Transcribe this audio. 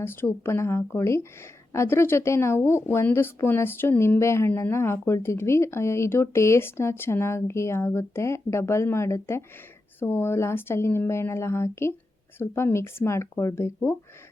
ಅಷ್ಟು ಉಪ್ಪನ್ನು ಹಾಕ್ಕೊಳ್ಳಿ. ಅದ್ರ ಜೊತೆ ನಾವು 1 ಸ್ಪೂನಷ್ಟು ನಿಂಬೆ ಹಣ್ಣನ್ನು ಹಾಕ್ಕೊಳ್ತಿದ್ವಿ. ಇದು ಟೇಸ್ಟ್ನ ಚೆನ್ನಾಗಿ ಆಗುತ್ತೆ, ಡಬಲ್ ಮಾಡುತ್ತೆ. ಸೊ ಲಾಸ್ಟಲ್ಲಿ ನಿಂಬೆಹಣ್ಣೆಲ್ಲ ಹಾಕಿ ಸ್ವಲ್ಪ ಮಿಕ್ಸ್ ಮಾಡ್ಕೊಳ್ಬೇಕು.